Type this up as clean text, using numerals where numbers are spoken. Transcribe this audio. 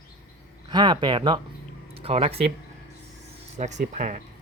58เนาะ เขาหลัก10หลัก10 5